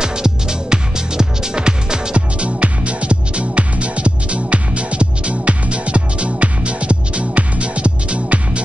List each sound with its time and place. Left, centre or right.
0.0 s music: right
2.1 s music: right